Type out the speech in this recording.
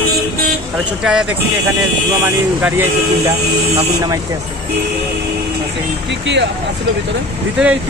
তাহলে ছুটে আয়া দেখছি এখানে ধোঁয়া মানি গাড়ি আইছে তিনটা, আগুন নামাইতে আছে। কি কি আছিল ভিতরে? ভিতরে।